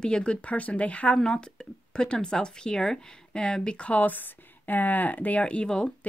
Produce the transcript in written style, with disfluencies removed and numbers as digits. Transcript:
Be a good person. They have not put themselves here because they are evil.